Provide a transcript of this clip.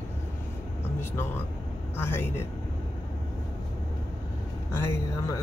I'm just not. I hate it. I hate it. I'm not.